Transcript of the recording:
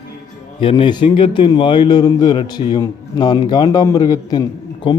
என்னை சிங்கத்தின் வாயிலிருந்து ரட்சியும், நான் காண்டாமிருகத்தின்.